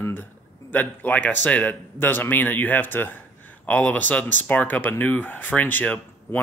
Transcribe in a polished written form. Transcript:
that, like I say, that doesn't mean that you have to all of a sudden spark up a new friendship.